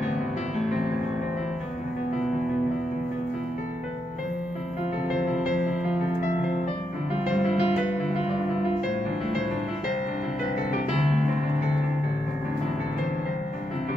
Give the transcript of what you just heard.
(no speech)